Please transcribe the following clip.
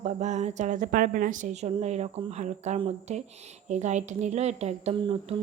বাবা চালাতে পারবে না, সেই জন্য এরকম হালকার মধ্যে এই গাড়িটা নিল। এটা একদম নতুন।